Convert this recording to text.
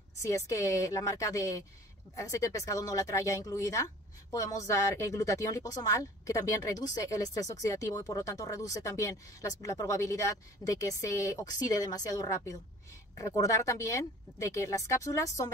Si es que la marca de aceite de pescado no la trae ya incluida, podemos dar el glutatión liposomal, que también reduce el estrés oxidativo y por lo tanto reduce también la probabilidad de que se oxide demasiado rápido. Recordar también de que las cápsulas son